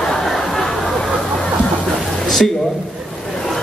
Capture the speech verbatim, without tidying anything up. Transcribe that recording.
Sigo, ¿eh?